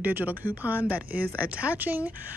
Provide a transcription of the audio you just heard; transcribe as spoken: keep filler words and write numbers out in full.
Digital coupon that is attaching.